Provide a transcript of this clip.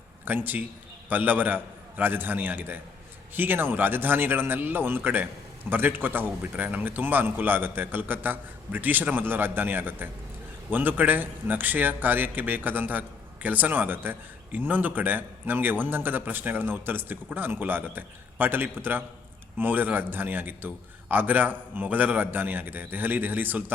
ಕಂಚಿ ಪಲ್ಲವರ ರಾಜಧಾನಿಯಾಗಿದೆ. ಹೀಗೆ ನಾವು ರಾಜಧಾನಿಗಳನ್ನೆಲ್ಲ ಒಂದು ಕಡೆ ಬರೆದಿಟ್ಕೋತಾ ಹೋಗಿಬಿಟ್ರೆ ನಮಗೆ ತುಂಬ ಅನುಕೂಲ ಆಗುತ್ತೆ. ಕಲ್ಕತ್ತಾ ಬ್ರಿಟಿಷರ ಮೊದಲ ರಾಜಧಾನಿ ಆಗುತ್ತೆ. ಒಂದು ಕಡೆ ನಕ್ಷೆಯ ಕಾರ್ಯಕ್ಕೆ ಬೇಕಾದಂತಹ ಕೆಲಸನೂ ಆಗುತ್ತೆ, ಇನ್ನೊಂದು ಕಡೆ ನಮಗೆ ಒಂದಂಕದ ಪ್ರಶ್ನೆಗಳನ್ನು ಉತ್ತರಿಸಲಿಕ್ಕೂ ಕೂಡ ಅನುಕೂಲ ಆಗುತ್ತೆ. ಪಾಟಲಿಪುತ್ರ ಮೌರ್ಯರ ರಾಜಧಾನಿಯಾಗಿತ್ತು, ಆಗ್ರಾ ಮೊಘಲರ ರಾಜಧಾನಿಯಾಗಿದೆ, ದೆಹಲಿ ದೆಹಲಿ ಸುಲ್ತಾನ್.